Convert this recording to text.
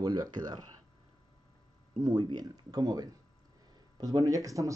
Vuelve a quedar muy bien, como ven. Pues bueno, ya que estamos